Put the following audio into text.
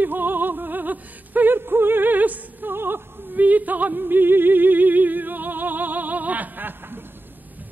Per questa vita mia.